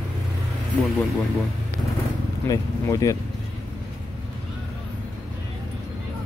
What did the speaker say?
4 4 4 4នេះមួយទៀត។